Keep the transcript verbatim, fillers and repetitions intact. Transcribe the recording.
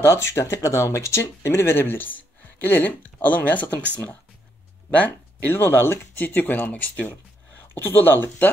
Daha düşükten tekrardan almak için emir verebiliriz. Gelelim alım veya satım kısmına. Ben elli dolarlık T T Coin almak istiyorum. otuz dolarlık da.